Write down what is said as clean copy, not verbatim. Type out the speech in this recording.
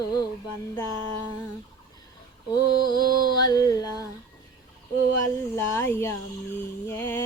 বান্দা। ও আল্লাহ, ও আল্লাহ, আমি।